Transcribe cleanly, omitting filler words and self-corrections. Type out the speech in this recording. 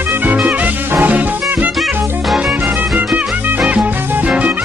(no speech)